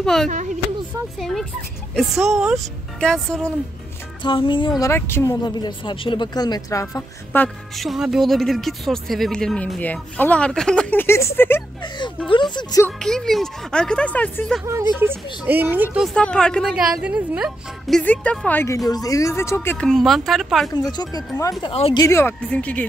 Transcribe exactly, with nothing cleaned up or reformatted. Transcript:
Bak. Sahibini bulsam sevmek isterim. E sor. Gel soralım. Tahmini olarak kim olabilir sahibi? Şöyle bakalım etrafa. Bak şu abi olabilir. Git sor sevebilir miyim diye. Allah arkandan geçti. Burası çok keyifliymiş. Arkadaşlar siz daha önce hiç e, Minik Dostlar Parkı'na geldiniz mi? Biz ilk defa geliyoruz. Evimize çok yakın. Mantarlı Parkımıza çok yakın var. Bir tane. Aa, geliyor bak bizimki geliyor.